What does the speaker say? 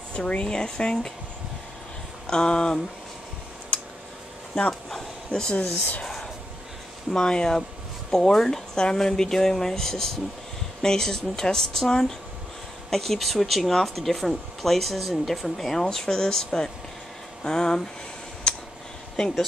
3, I think. Now, this is my board that I'm going to be doing my many system tests on. I keep switching off the different places and different panels for this, but I think this